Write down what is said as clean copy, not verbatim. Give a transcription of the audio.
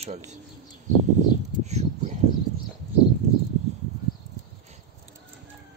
Щупы.